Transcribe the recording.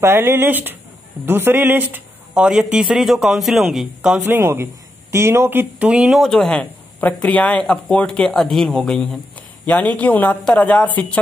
पहली लिस्ट, दूसरी लिस्ट और ये तीसरी जो काउंसलिंग होगी, तीनों की तीनों जो हैं प्रक्रियाएं अब कोर्ट के अधीन हो गई हैं। यानी कि 69,000 शिक्षक।